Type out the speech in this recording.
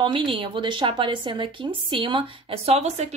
Palmilhinha. Eu vou deixar aparecendo aqui em cima, é só você clicar.